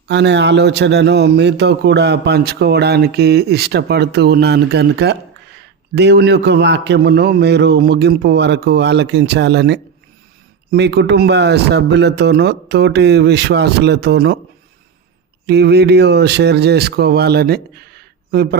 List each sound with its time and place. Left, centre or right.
0.1 s a man's voice: right
15.4 s a man's voice: right